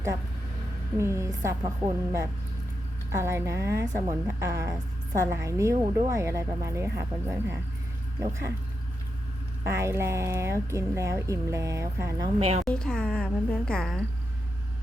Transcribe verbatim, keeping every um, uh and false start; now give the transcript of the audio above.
กับ มีสรรพคุณแบบ อะไรนะ สมุนอ่าสลายนิ่วด้วยอะไรประมาณนี้ค่ะเพื่อนๆค่ะ ดูค่ะ ไปแล้วกินแล้วอิ่มแล้วค่ะ น้องแมวนี่ค่ะเพื่อนๆค่ะ